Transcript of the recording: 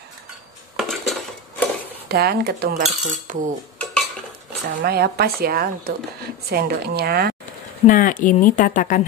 Dan ketumbar bubuk. Sama ya, pas ya untuk sendoknya. Nah, ini tatakan.